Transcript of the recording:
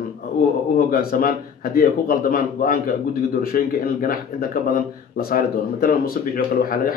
U hoggaansamaan. Haddii ay ku qaldamaan go-aanka guddiga doorashooyinka, in ganax inta ka badan la saari doono. Matalan Muuse Bixi oo kale waxaa laga.